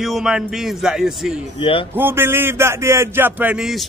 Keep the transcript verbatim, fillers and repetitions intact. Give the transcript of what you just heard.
Human beings that you see, Yeah. who believe that they are Japanese.